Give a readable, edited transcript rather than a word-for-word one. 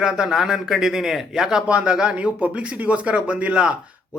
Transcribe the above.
ಅಂತ ನಾನು ಅನ್ಕೊಂಡಿದ್ದೀನಿ. ಯಾಕಪ್ಪ ಅಂದಾಗ ನೀವು ಪಬ್ಲಿಸಿಟಿಗೋಸ್ಕರ ಬಂದಿಲ್ಲ.